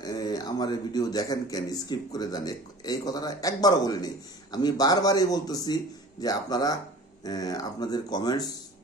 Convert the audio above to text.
আমার এই ভিডিও দেখেন কেন, স্কিপ করে দেন, এই কথাটা একবারও বলিনি। আমি বারবারই বলতেছি যে আপনারা আপনাদের কমেন্টস।